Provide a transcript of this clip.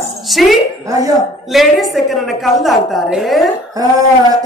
She అయ్యో. Ladies ఎక్కడన్నా కళ్ళు తాగుతారే?